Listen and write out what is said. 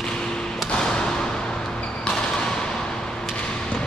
(no speech)